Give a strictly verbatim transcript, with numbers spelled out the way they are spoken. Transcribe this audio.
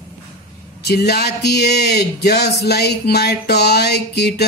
चिल्लाती है, "Just like my toy kitten."